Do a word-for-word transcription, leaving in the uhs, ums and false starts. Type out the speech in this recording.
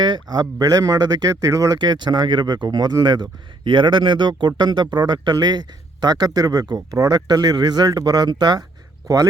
ಆ ಬೆಳೆ ಮಾಡೋದಕ್ಕೆ ತಿಳುವಳಿಕೆ ಚೆನ್ನಾಗಿರಬೇಕು ಮೊದಲನೇದು. ಎರಡನೇದು, ಕೊಟ್ಟಂಥ ಪ್ರಾಡಕ್ಟಲ್ಲಿ ತಾಕತ್ತಿರಬೇಕು, ಪ್ರಾಡಕ್ಟಲ್ಲಿ ರಿಸಲ್ಟ್ ಬರೋಂಥ ಕ್ವಾಲಿಟಿ.